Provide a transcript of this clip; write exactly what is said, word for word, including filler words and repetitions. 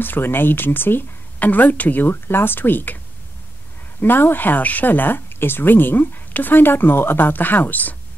Through an agency and wrote to you last week. Now Herr Schöller is ringing to find out more about the house.